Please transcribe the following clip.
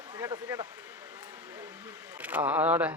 ആ, അതവിടെ.